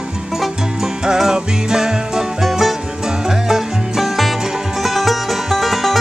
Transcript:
I'll be in Alabama if I have to go.